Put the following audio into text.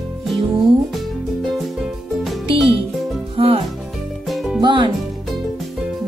U T hut. Bun.